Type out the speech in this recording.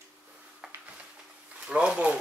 Lobo.